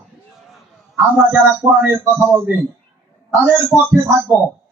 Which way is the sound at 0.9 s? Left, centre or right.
Right.